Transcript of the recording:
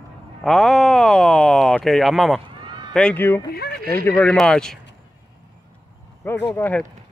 Oh, okay, mama. Thank you. Thank you very much. Go, go, go ahead.